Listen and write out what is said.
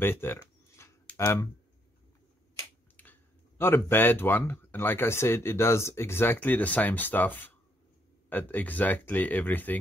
Better. Not a bad one, and like I said, it does exactly the same stuff at exactly everything.